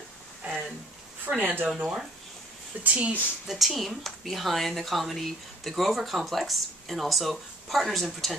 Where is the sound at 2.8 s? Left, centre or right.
Right.